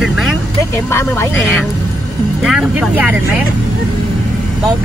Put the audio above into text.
Đình Mén. Tiết kiệm 37 ngàn. Nam chính gia đình Mén. Một.